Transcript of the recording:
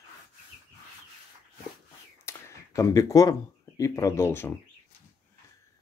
Комбикорм и продолжим.